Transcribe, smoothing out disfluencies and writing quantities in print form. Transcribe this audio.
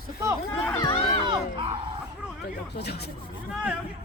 갑자기 없어져서.